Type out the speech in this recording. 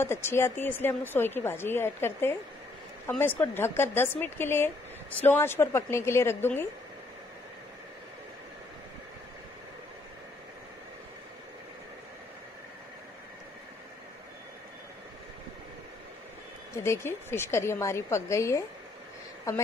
बहुत अच्छी आती है, इसलिए हम लोग सोए की भाजी ऐड करते हैं। अब मैं इसको ढककर 10 मिनट के लिए स्लो आंच पर पकने के लिए रख दूंगी। ये देखिए फिश करी हमारी पक गई है। अब मैं